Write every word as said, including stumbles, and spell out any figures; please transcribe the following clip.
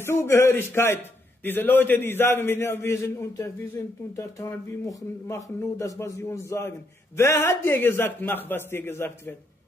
Zugehörigkeit. Diese Leute, die sagen, wir, wir sind unter, wir sind untertan, wir machen, machen nur das, was sie uns sagen. Wer hat dir gesagt, mach, was dir gesagt wird?